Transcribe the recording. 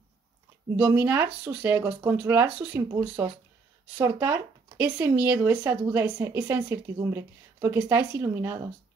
Dominar sus egos, controlar sus impulsos, soltar ese miedo, esa duda, esa incertidumbre, porque estáis iluminados.